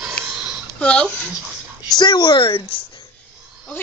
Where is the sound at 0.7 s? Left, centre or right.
Centre.